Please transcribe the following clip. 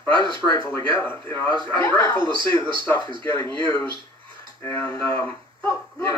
But I'm just grateful to get it. You know, I'm grateful to see this stuff is getting used, and But